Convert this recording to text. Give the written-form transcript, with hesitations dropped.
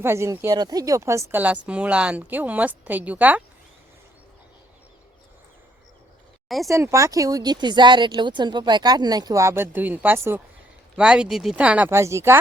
ભાજીનો કેરો થઈ ગયો first class, મૂળા ને કેવું મસ્ત થઈ ગયું કા. અહીં છે ને પાંખી ઉગી થી જાર, એટલે ઉછન પપ્પાએ કાઢી નાખ્યું આ બધું ને પાછું વાવી દીધી ધાણા ભાજી કા.